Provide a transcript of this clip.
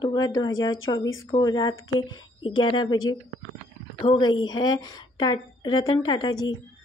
अक्टूबर 2024 को रात के 11 बजे हो गई है। रतन टाटा जी।